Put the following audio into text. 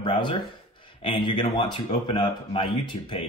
Browser, and you're going to want to open up my YouTube page.